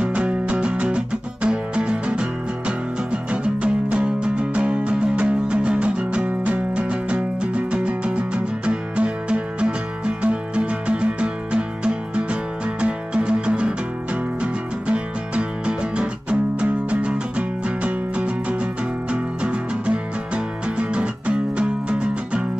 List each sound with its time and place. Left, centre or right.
0.0 s music: right